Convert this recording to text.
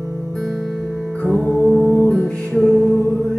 Conosciuto.